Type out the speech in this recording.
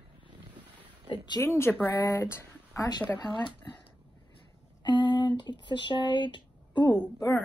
The Gingerbread eyeshadow palette. And it's the shade, ooh, burn.